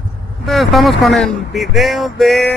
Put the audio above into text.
Estamos con el video de